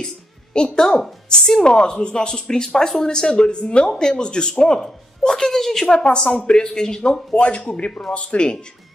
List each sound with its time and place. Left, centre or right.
0.0 s music: left
0.7 s speech: left
4.7 s speech: centre
5.5 s a woman's voice: centre
5.9 s speech: left
7.3 s speech: left